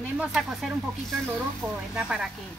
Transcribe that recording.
Ponemos a cocer un poquito el loroco, ¿verdad? Para que